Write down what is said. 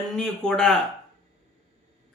అన్నీ కూడా.